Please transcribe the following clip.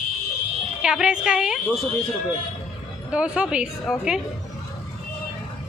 क्या प्राइस का है ये? 220 रुपये। 220, ओके.